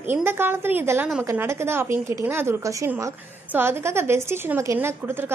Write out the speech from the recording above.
இந்த காலத்தில் இதெல்லாம் நமக்கு நடக்குதா அப்படின்னு கேட்டிங்கன்னா அது ஒரு question mark. So அதுக்காக வெஸ்டீஜ் நமக்கு என்ன கொடுத்துருக்காங்க.